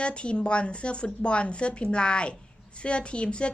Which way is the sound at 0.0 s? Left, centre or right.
Left.